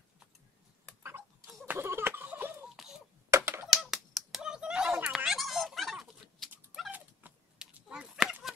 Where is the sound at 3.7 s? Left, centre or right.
Centre.